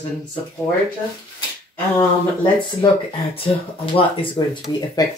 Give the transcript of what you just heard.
And support. Let's look at what is going to be affecting.